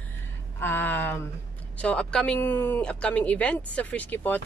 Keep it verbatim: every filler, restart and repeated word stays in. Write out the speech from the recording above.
Um, so upcoming upcoming events sa Frisky Pot.